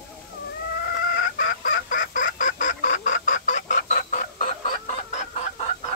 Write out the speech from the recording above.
(no speech)